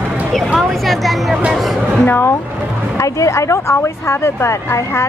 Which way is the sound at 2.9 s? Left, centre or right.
Left.